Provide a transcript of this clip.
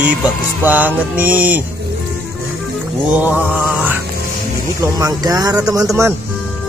Bagus banget nih. Wah, ini kelomang darah teman-teman.